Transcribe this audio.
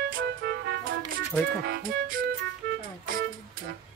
Aray ko.